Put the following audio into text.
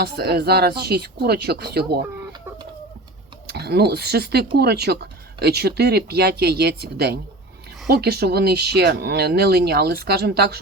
Нас зараз 6 курочок всього. Ну, з 6 курочок 4-5 яєць в день. Поки що вони ще не линяли, скажімо так, що.